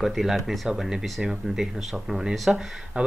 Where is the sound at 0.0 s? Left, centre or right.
Centre.